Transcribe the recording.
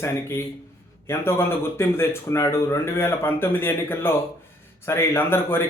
దేశానికి ఎంతో కొంత గుర్తింపు తెచ్చుకున్నాడు. 2019 ఎన్నికల్లో సరే వీళ్ళందరి కోరిక.